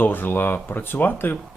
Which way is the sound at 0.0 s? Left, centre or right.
Left.